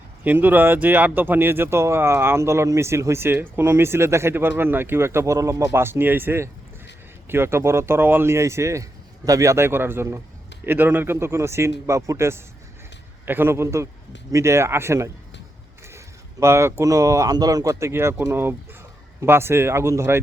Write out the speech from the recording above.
হিন্দুরা যে 8 দফা নিয়ে যত আন্দোলন মিছিল হয়েছে, কোনো মিছিলে দেখাইতে পারবেন না কেউ একটা বড় লম্বা বাস নিয়ে আইছে, কেউ একটা বড় তরোয়াল নিয়ে আইছে দাবি আদায় করার জন্য। এই ধরনের কিন্তু কোনো সিন বা ফুটেজ এখনও পর্যন্ত মিডিয়ায় আসে নাই। বা কোনো আন্দোলন করতে গিয়া কোনো বাসে আগুন ধরাই।